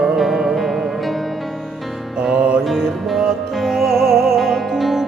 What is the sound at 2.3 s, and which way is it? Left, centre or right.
Music, right.